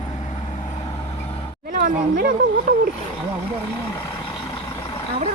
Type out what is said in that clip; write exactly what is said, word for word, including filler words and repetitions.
ഇന്നലെ വന്ന് ഇന്നലെ എന്തോ ഓട്ടം ഓടി. അത് അവിടെ ഇറങ്ങിയുണ്ട്. അവിടെ.